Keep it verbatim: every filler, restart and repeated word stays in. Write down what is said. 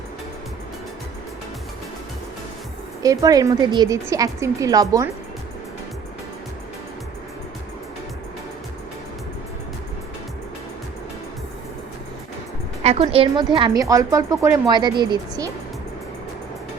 এরপর এর মধ্যে দিয়ে দিচ্ছি এক চিমটি লবণ। এখন এর মধ্যে আমি অল্প অল্প করে ময়দা দিয়ে দিচ্ছি।